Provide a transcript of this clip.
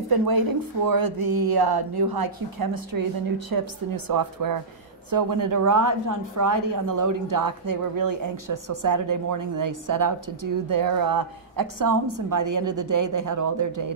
We've been waiting for the new HiQ chemistry, the new chips, the new software. So when it arrived on Friday on the loading dock, they were really anxious. So Saturday morning, they set out to do their exomes, and by the end of the day, they had all their data.